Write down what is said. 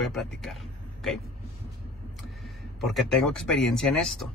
Voy a platicar, ¿ok? Porque tengo experiencia en esto.